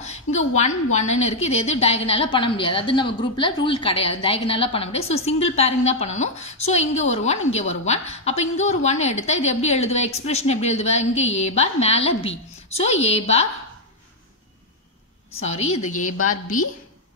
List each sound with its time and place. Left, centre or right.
0.0 s a sound: left
0.9 s a woman's voice: left
15.3 s a woman's voice: left